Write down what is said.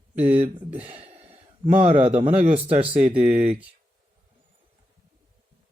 mağara adamına gösterseydik.